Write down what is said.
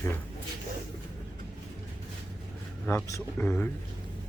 Rapsöl.